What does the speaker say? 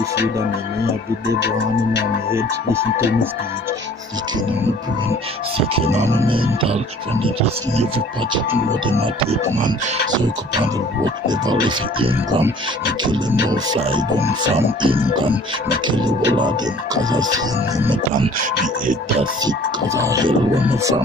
Afraid of me, me have the devil on in my head. Listen to my speech. Sick in on my brain, sick in on my mental. From the slavery project, know them a take man. Circle on the road, never left Ingram. Me kill him no fly down from England. Me kill the whole of them, cause I see him in my plan. Me head that sick, cause I hell when me from.